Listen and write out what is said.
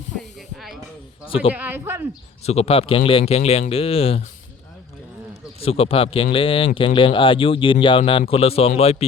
อยากอาย สุข อยากอายเพิ่น สุขภาพแข็งแรงแข็งแรงเด้อ สุขภาพแข็งแรงแข็งแรงอายุยืนยาวนานคนละ200 ปี